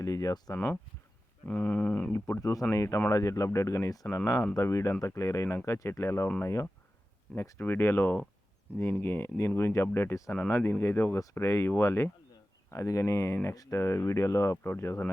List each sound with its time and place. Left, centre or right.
0.0 s speech: left
0.5 s a sound: left
2.1 s speech: left
2.7 s speech: left
7.6 s a sound: left
8.8 s speech: left
12.7 s speech: left